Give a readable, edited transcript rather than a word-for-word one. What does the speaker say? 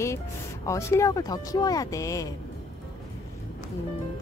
실력을 더 키워야 돼.